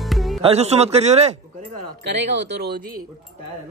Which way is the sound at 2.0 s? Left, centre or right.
Right.